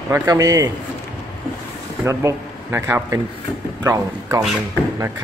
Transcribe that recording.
แล้วก็มี โน้ตบุ๊กนะครับเป็นกล่องอีกกล่องหนึ่งนะ